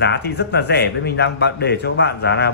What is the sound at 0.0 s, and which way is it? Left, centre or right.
A man's voice, left.